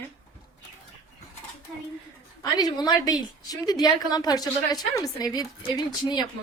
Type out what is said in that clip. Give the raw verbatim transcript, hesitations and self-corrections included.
Çıkarayım. Anneciğim, onlar değil. Şimdi diğer kalan parçaları açar mısın? Evi, evin içini yapmamız.